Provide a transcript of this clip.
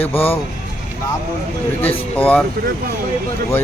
वैभव रितेश पवार, वय.